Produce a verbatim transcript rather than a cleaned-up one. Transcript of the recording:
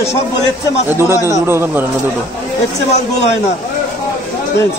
সব গোল, এর চেয়ে মাছ দুটো দুটো ওজন করেন না, দুটো এর চেয়ে মাছ গোল হয় না।